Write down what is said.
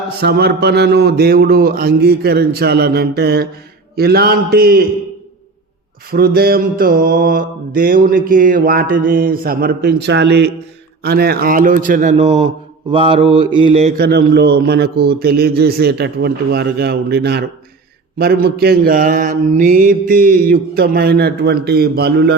సమర్పణను దేవుడు అంగీకరించాలనంటే ఎలాంటి హృదయంతో దేవునికి వాటిని సమర్పించాలి అనే ఆలోచనను వారు ఈ లేఖనంలో మనకు తెలియజేసేటటువంటి వారుగా ఉండినారు. మరి ముఖ్యంగా నీతియుక్తమైనటువంటి బలుల.